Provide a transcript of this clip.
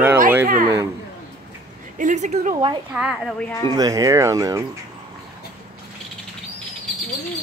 Ran away from him. It looks like a little white cat that we have. The hair on them.